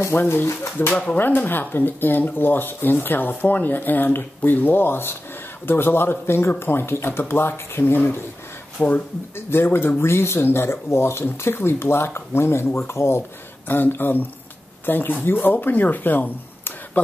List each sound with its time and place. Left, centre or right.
0.3 s speech: left
0.8 s speech: left
8.7 s speech: left
9.5 s speech: left
13.7 s a man's voice: left